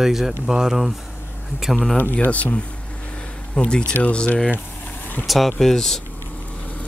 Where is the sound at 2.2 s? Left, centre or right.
Left.